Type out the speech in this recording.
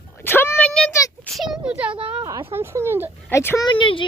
1000만 년 전 친구잖아. 아, 3000년 전. 아니, 1000만 년.